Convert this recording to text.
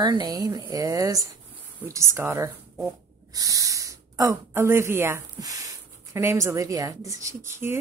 Her name is, we just got her. Oh, Alivia. Her name is Olivia. Isn't she cute?